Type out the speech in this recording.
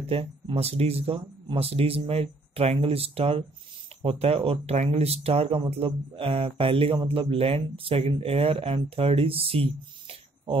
हैं मर्सिडीज़ का। मर्सिडीज़ में ट्रायंगल स्टार होता है और ट्रायंगल स्टार का मतलब पहले का मतलब land, second air and third is sea. और।